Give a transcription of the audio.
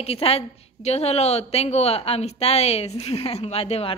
Quizás yo solo tengo amistades de varones.